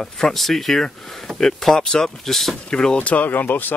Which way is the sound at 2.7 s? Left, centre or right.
Centre.